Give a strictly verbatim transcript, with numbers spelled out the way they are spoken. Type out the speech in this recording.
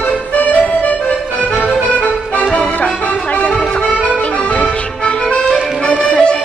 English.